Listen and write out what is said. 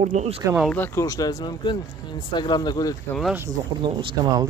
Zuhriddin Uz kanalida ko'rishlaringiz mumkin. Instagramda ko'rayotganlar Zuhriddin Uz kanalida.